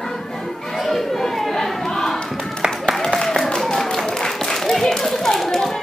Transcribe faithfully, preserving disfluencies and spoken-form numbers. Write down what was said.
Good job. We give them just a little bit.